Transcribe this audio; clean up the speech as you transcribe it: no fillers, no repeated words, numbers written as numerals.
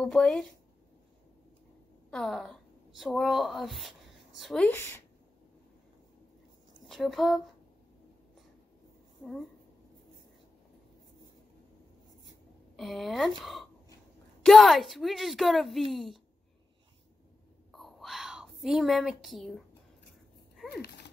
Blade, Swirl of Swish, Chillpup, and guys, we just got a V. Oh wow, V Mimikyu.